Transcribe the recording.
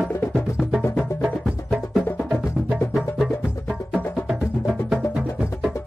(no speech)